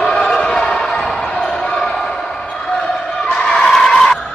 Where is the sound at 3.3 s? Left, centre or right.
Centre.